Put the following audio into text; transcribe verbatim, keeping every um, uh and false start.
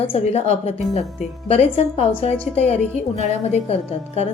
चवीला अप्रतिम लागते. बरेच जण पावसाळ्याची तयारी ही उन्हाळ्यामध्ये करतात, कारण.